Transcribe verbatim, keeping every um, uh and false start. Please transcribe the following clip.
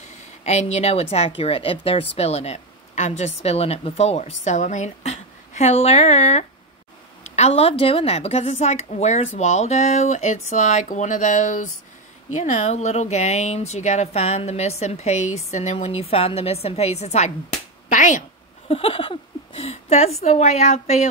And you know it's accurate if they're spilling it. I'm just spilling it before. So, I mean, hello. I love doing that because it's like, Where's Waldo? It's like one of those, you know, little games. You gotta find the missing piece. And then when you find the missing piece, it's like, bam! That's the way I feel.